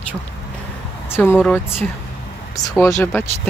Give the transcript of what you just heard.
В цьому році. Схоже, бачите?